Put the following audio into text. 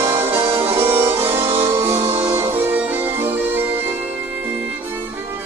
(no speech)